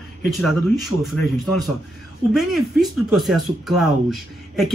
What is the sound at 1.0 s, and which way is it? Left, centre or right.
Speech, centre.